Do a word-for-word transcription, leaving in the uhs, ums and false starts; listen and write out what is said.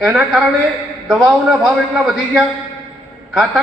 એના કારણે દવાઓના ભાવ એટલા વધી ગયા, ખાતર.